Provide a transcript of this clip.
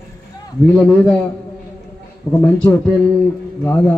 వీళ్ళ మీద ఒక మంచి ఒపీనియన్ రాదా?